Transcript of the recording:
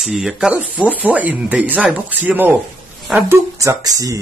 Si kal fua fua in deih zai bawk si maw a duk chak si.